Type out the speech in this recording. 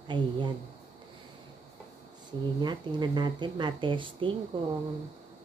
Ayan. Sige nga, tingnan natin, matesting kung